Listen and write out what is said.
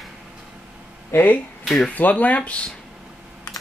A for your flood lamps.